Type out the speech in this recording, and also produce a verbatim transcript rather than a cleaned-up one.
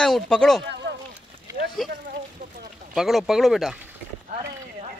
ऊँट पकड़ो पकड़ो पकड़ो बेटा।